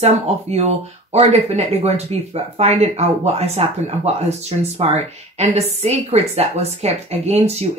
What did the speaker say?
Some of you are definitely going to be finding out what has happened and what has transpired, and the secrets that was kept against you.